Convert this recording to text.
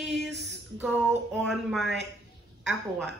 These go on my Apple Watch.